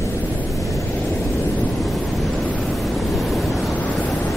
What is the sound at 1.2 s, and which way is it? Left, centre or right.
Waves, left.